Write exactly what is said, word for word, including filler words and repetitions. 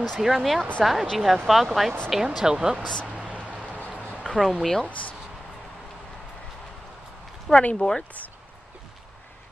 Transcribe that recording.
Here on the outside, you have fog lights and tow hooks, chrome wheels, running boards.